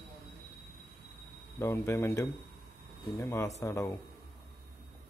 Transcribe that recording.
Down പേയ്മെൻറ്റും പിന്നെ മാസം അടവും.